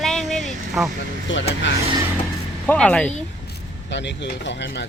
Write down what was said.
แรงเลยดิ เอา มันตรวจไม่ผ่าน เพราะอะไร แบบนี้ ตอนนี้คือเขาให้มา